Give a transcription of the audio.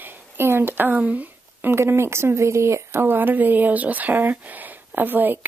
And I'm gonna make a lot of videos with her of like